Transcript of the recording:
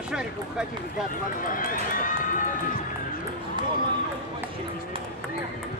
Шариком ходили, да, 2-2.